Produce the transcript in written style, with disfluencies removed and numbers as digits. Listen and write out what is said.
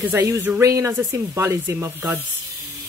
Because I use rain as a symbolism of God's.